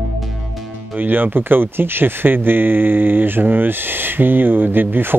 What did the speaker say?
Il est un peu chaotique, je me suis au début